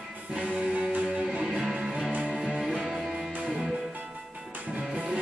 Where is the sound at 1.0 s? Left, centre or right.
Right.